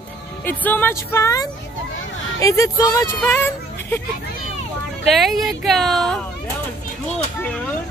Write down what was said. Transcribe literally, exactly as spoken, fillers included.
It's so much fun. Is it so much fun? There you go. That was cool, dude.